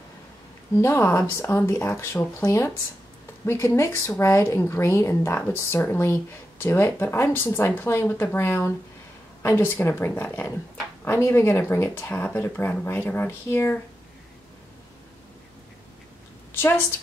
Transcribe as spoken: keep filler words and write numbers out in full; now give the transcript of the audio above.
knobs on the actual plant. We could mix red and green and that would certainly do it, but I'm since I'm playing with the brown, I'm just gonna bring that in. I'm even gonna bring a tad bit of brown right around here, just